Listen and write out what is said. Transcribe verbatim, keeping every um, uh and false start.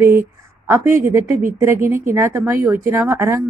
අපේ ගෙදරට බිත්තර ගෙන කෙනා තමයි යෝජනාව අරන්.